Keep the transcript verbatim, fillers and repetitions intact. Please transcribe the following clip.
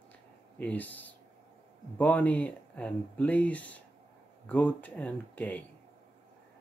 Is bonny and blithe, good and gay.